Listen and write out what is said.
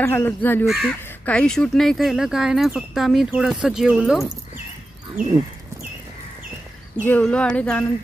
हालत झाली होती. काही शूट नाही केलं, काय नाही, फक्त आम्ही थोडंसं जेवलो आणि त्यानंतर.